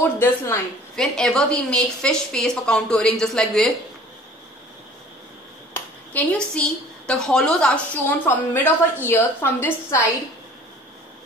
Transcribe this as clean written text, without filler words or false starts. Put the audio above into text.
This line. Whenever we make fish face for contouring, just like this, can you see the hollows are shown from mid of our ear from this side?